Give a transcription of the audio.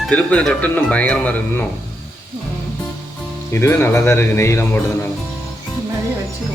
திருப்பதி லட்டு இன்னும் பயங்கரமாக இருக்கு. இன்னும் இதுவே நல்லா தான் இருக்குது, நெய்யெல்லாம் போட்டதுனால. நிறைய வச்சிருவோம்.